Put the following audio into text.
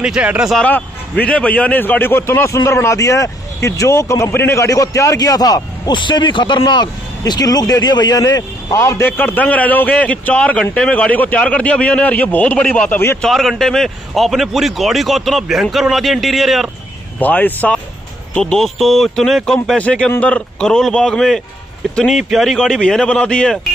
नीचे एड्रेस आ रहा। विजय भैया ने इस गाड़ी को इतना सुंदर बना दिया है कि जो कंपनी ने गाड़ी को तैयार किया था उससे भी खतरनाक इसकी लुक दे दी है भैया ने। आप देखकर दंग रह जाओगे कि 4 घंटे में गाड़ी को तैयार कर दिया भैया ने यार। ये बहुत बड़ी बात है भैया, 4 घंटे में आपने पूरी गाड़ी को इतना भयंकर बना दिया इंटीरियर यार भाई साहब। तो दोस्तों इतने कम पैसे के अंदर करोल बाग में इतनी प्यारी गाड़ी भैया ने बना दी है।